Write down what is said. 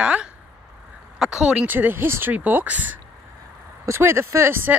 According to the history books, was where the first